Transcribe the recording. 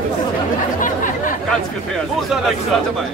Ganz gefährlich. Wo ist Alexa?